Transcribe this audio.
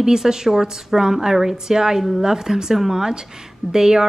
Ibiza shorts from Aritzia. I love them so much. They are